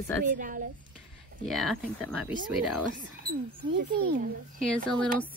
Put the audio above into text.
Sweet Alice. Yeah, I think that might be Sweet Alice. Here's a little